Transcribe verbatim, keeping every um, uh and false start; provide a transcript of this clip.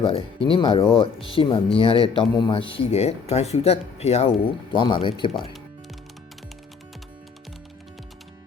ပါတယ်ဒီနေ့မှာတော့ရှေ့မှာမြင်ရတဲ့တောင်ပေါ်မှာရှိတဲ့ဒွိုင်ဆူတက်ဘုရားကိုသွားမှာပဲဖြစ်ပါတယ်။